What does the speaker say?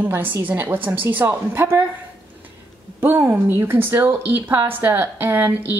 I'm gonna season it with some sea salt and pepper. Boom, you can still eat pasta and eat.